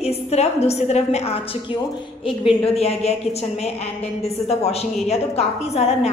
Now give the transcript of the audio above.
इस तरफ दूसरी तरफ मैं आ चुकी हूँ, एक विंडो दिया गया है किचन में and then this is the washing area. तो काफ़ी ज़्यादा।